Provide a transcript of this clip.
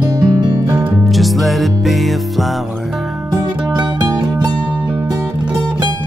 Just let it be a flower.